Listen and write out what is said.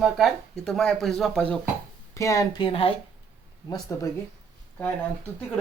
काढ इथं मायापाशी झोपा झोप. फॅन फॅन हाय मस्तपैकी, काय नाही. आणि तू तिकडं.